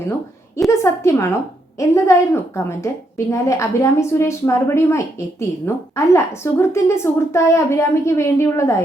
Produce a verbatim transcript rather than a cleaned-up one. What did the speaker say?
ഇത് സത്യമാണോ എന്നതായിരുന്നു കമന്റ്. പിന്നാലെ അഭിരാമി സുരേഷ് മറുപടിയുമായി എത്തിയിരുന്നു. അല്ല, സുഹൃത്തിന്റെ സുഹൃത്തായ അഭിരാമിക്ക് വേണ്ടിയുള്ളതായിരുന്നു.